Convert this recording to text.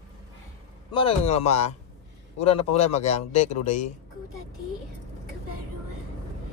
Mana ngelama? Orang dapat boleh magang, dek ke dudai. Ku tadi ke baru.